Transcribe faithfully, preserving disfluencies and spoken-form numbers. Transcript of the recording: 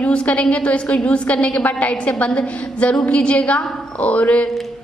Use करेंगे तो इसको यूज़ करने के बाद टाइट से बंद ज़रूर कीजिएगा। और।